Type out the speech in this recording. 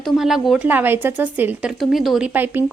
तुम्हाला गोट लावायचाच असेल तर तुम्ही दोरी पायपिंग.